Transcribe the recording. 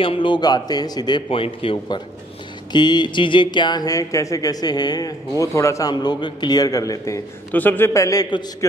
हम लोग आते हैं सीधे पॉइंट के ऊपर कि चीज़ें क्या हैं, कैसे कैसे हैं, वो थोड़ा सा हम लोग क्लियर कर लेते हैं। तो सबसे पहले कुछ